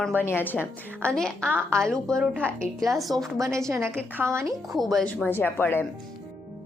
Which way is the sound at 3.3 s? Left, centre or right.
Right.